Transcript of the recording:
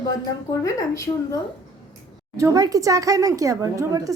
বদনাম করবেন, আমি শুনবো। জোবাইর কি চা খায় নাকি আবার? জোবাইর তো।